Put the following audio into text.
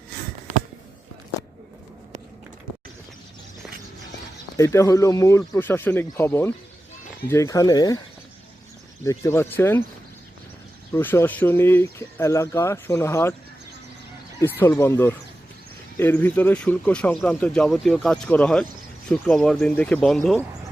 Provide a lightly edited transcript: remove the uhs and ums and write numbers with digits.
এটা হলো মূল প্রশাসনিক ভবন, যেখানে দেখতে পাচ্ছেন প্রশাসনিক এলাকা সোনাহাট স্থলবন্দর। এর ভিতরে শুল্ক সংক্রান্ত যাবতীয় কাজ করা হয়। শুক্রবার দিন দেখে বন্ধ।